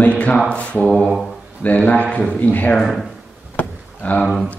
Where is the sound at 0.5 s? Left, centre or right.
Left.